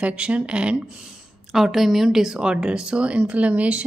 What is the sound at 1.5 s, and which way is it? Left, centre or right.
Speech, centre.